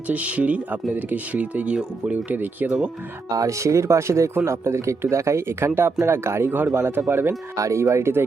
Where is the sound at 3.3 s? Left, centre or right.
Right.